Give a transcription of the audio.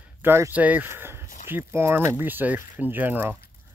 Drive safe, keep warm, and be safe in general.